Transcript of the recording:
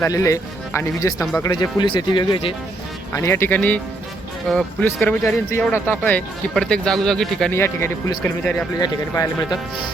आलेले आहे आणि विजयस्तंभाकडे जे पोलीस आहे ते वेगळेच आहे. आणि या ठिकाणी पोलीस कर्मचाऱ्यांचा एवढा ताप आहे की प्रत्येक जागोजागी ठिकाणी या ठिकाणी पोलीस कर्मचारी आपल्या या ठिकाणी पाहायला मिळतात.